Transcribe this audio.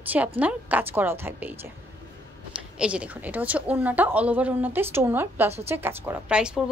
হচ্ছে আপনার কাজ করাও থাকবে। এই যে দেখুন, এটা হচ্ছে ওড়নাটা, all over ওড়নাতে stone work plus হচ্ছে কাজ করা। প্রাইস পড়বে।